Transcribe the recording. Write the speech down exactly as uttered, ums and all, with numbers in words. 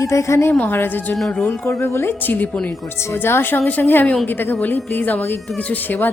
অঙ্কিতা এখানে মহারাজের জন্য রোল করবে বলে চিলি পনির করছে। যাওয়ার সঙ্গে সঙ্গে আমি অঙ্কিতাকে বলি, প্লিজ আমাকে একটু কিছু সেবা।